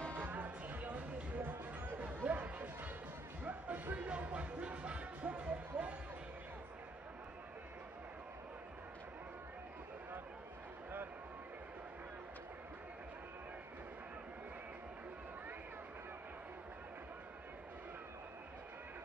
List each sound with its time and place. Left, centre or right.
0.2 s music: right
1.4 s music: right
2.0 s music: right